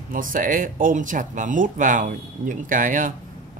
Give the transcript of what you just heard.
Nó sẽ ôm chặt và mút vào những cái.